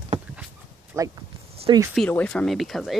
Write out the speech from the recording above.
Like 3 feet away from me because